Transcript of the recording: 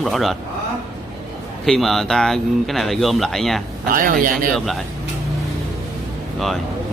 Rõ rệt. Khi mà ta cái này là gom lại nha, ánh sáng gom lại rồi.